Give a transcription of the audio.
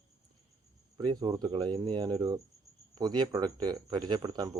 പ്രിയ സുഹൃത്തുക്കളെ, ഇന്ന് ഞാനൊരു പുതിയ പ്രൊഡക്റ്റ് പരിചയപ്പെടുത്താൻ.